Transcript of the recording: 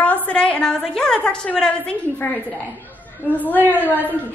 Today, and I was like, yeah, that's actually what I was thinking for her today. It was literally what I was thinking.